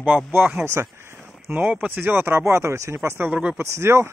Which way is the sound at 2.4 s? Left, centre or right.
Right.